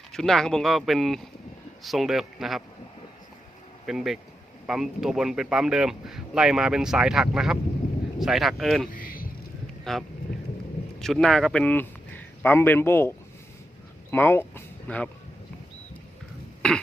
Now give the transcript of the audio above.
ชุดหน้าข้างบนก็เป็น ทรงเดิมนะครับ เป็นเบรกปั๊มตัวบนเป็นปั๊มเดิม ไล่มาเป็นสายถักนะครับ สายถักเอิญ นะครับ ชุดหน้าก็เป็น ปั๊ม Brembo เมาส์นะครับ